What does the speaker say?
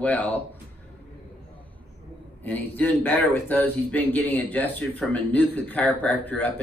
Well, and he's doing better with those. He's been getting adjusted from a NUCCA chiropractor up